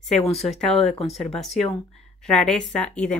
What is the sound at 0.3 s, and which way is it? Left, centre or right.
Speech, left.